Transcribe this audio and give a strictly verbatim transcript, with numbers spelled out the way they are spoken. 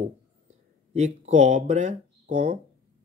E cobra com.